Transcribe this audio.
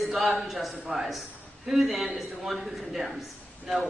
God who justifies. Who then is the one who condemns? No.